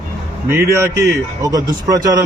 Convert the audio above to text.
మీడియాకి ఒక దుష్ప్రచారం.